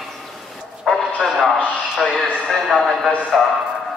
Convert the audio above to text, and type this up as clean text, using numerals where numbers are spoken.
Отче наш, що єси на небесах,